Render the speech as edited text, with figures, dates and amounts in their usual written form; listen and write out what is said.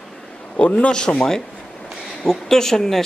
অন্য সময় উক্ত সন্ন্যাসী।